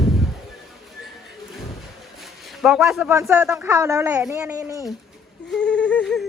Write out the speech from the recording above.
บอกว่าสปอนเซอร์ต้องเข้าแล้วแหละเนี่ยนี่นี่